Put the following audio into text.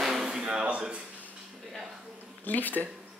In de finale zit. Liefde.